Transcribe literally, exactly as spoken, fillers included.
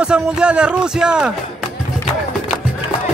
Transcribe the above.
Al Mundial de Rusia.